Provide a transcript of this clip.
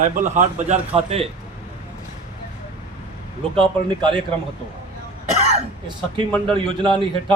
Tribal હાટ બજાર ખાતે લોકાર્પણની કાર્યક્રમ હતો. એ સખી મંડળ યોજનાની હેઠળ.